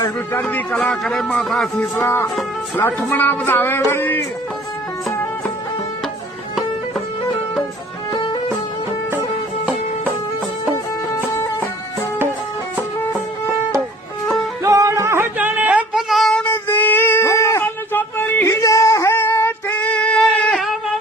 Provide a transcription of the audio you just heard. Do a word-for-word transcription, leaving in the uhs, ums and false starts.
واہگرو چڑھدی کلا کرے، ماتا سیتلا لکھمنا ودھاوے بھئی۔ لوڑا جنے ایہہ بناؤن دی بن ستری دے ہیٹھ۔